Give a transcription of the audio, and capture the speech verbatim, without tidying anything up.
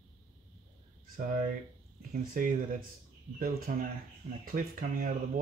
So you can see that it's built on a, on a cliff coming out of the water.